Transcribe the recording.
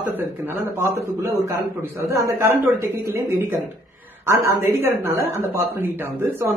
பாத்திரத்தை இருக்கனால அந்த பாத்திரத்துக்குள்ள ஒரு கரண்ட் ப்ரொடியூஸ் ஆகுது. அந்த கரண்டோட technical name eddy current. And அந்த எடி கரண்ட்னால அந்த பாத்திரம் ஹீட் ஆகுது. ஸோ.